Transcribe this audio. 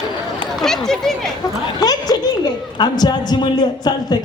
हे चिटिंग आहे, हे चिटिंग आहे. आमची आजी म्हणली चालतंय.